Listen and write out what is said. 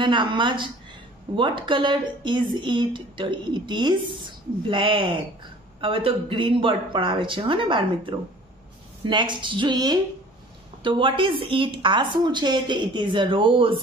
નામમાં જ. What colour is it? તો it is black. હવે તો ગ્રીન બર્ડ પણ આવે છે, હા ને બાળ મિત્રો? નેક્સ્ટ જોઈએ તો what is it? આ શું છે? તો it is a rose.